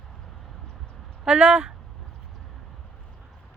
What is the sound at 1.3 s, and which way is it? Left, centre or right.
Speech, centre.